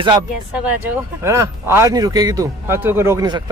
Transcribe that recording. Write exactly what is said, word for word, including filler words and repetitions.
साहब यस, सब आ जाओ। है ना, आज नहीं रुकेगी तू, आज तो कोई रोक नहीं सकता।